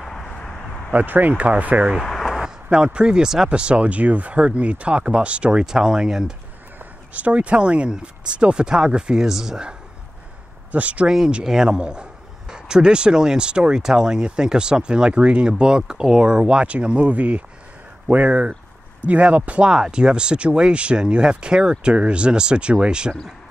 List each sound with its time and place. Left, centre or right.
0.0 s a sound: centre
0.9 s speech: right
1.3 s speech: right
2.0 s a sound: centre
2.4 s speech: centre
7.2 s a man's voice: right
10.7 s speech: right
11.1 s a man's voice: centre
19.7 s speech: centre